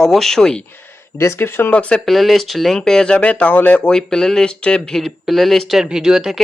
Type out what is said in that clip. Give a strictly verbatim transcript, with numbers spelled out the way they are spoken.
অবশ্যই ডেসক্রিপশন বক্সে playlist link পেয়ে যাবে, তাহলে ওই প্লেলিস্টে প্লেলিস্টের ভিডিও থেকে।